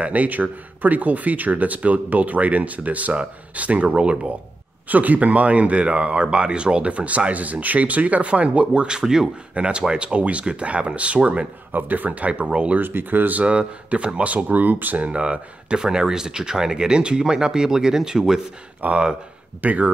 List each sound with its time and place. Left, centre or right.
0.0 s speech: right
4.8 s speech: right
8.9 s speech: centre
9.5 s speech: right
11.7 s speech: right
12.4 s speech: right
12.8 s speech: right
13.5 s speech: right
15.0 s speech: right
15.8 s speech: centre
18.8 s speech: right